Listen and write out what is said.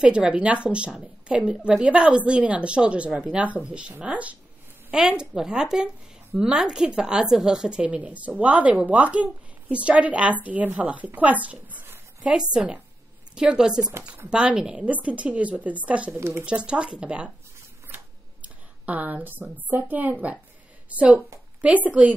Rabbi Nachum Shame. Okay, Rabbi Avahu was leaning on the shoulders of Rabbi Nachum, his shamash. And what happened? Mankit va'azil hilchatei minei. So while they were walking, he started asking him halachic questions. Okay, so now, here goes his question. Ba'mine, and this continues with the discussion that we were just talking about. Just one second. Right. So basically,